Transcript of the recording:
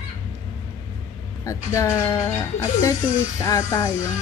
After 2 weeks ata yun.